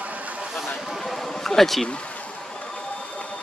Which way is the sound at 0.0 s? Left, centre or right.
Right.